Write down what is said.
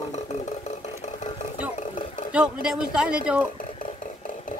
Cuk, Cuk, dedek mustahil, Cuk.